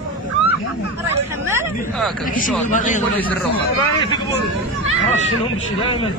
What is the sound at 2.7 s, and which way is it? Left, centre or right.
Speech, left.